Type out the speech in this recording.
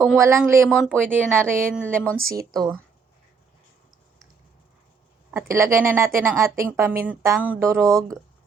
Kung walang lemon, pwede na rin lemonsito. At ilagay na natin ang ating pamintang durog.